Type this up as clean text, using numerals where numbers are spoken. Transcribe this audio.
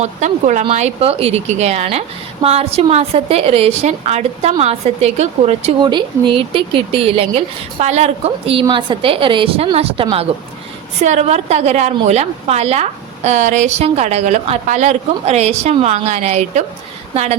മൊത്തം കുളമായിപ്പോൾ ഇരിക്കുകയാണ്. മാർച്ച് മാസത്തെ റേഷൻ അടുത്ത മാസത്തേക്ക് കുറച്ചുകൂടി നീട്ടി കിട്ടിയില്ലെങ്കിൽ പലർക്കും ഈ മാസത്തെ റേഷൻ നഷ്ടമാകും. സെർവർ തകരാർ മൂലം പല റേഷൻ കടകളും പലർക്കും റേഷൻ വാങ്ങാനായിട്ടും.